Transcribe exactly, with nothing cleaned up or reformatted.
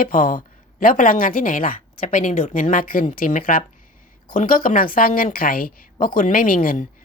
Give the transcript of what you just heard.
พอ แล้วพลังงานที่ไหนล่ะ จะไปดึงดูดเงินมากขึ้นจริงไหมครับ คุณก็กำลังสร้างเงื่อนไขว่าคุณไม่มีเงิน